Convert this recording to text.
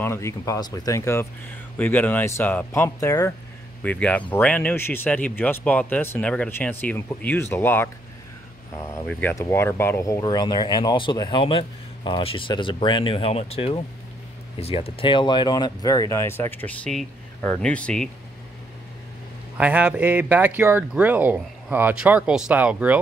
On it that you can possibly think of. We've got a nice pump there. We've got brand new, she said he just bought this and never got a chance to even use the lock. We've got the water bottle holder on there and also the helmet. She said it's a brand new helmet too. He's got the tail light on it. Very nice extra seat or new seat. I have a backyard grill, charcoal style grill.